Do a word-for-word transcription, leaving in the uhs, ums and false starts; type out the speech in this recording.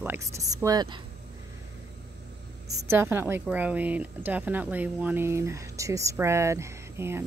Likes to split. It's definitely growing, definitely wanting to spread, and